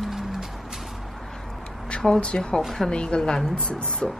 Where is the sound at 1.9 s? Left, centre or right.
Left.